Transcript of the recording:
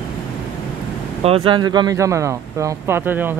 23是关闭车门哦，不要发这地方。